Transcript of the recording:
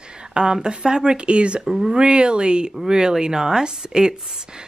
The fabric is really, really nice. It's